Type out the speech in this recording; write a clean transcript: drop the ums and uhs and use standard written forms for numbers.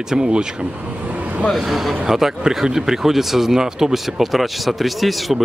Этим улочкам. А так приходится на автобусе 1,5 часа трястись, чтобы